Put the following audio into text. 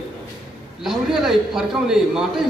लाहुरेलाई फर्काउने माटै।